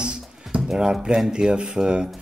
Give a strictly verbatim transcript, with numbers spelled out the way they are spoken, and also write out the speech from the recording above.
There are plenty of uh,